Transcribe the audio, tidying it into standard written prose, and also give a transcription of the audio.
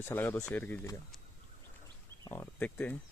अच्छा लगा तो शेयर कीजिएगा और देखते हैं।